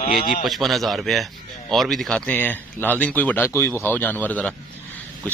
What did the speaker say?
ये जी 55,000 रुपये है। और भी दिखाते हैं। लालदीन, कोई बड़ा कोई विखाओ जानवर ज़रा।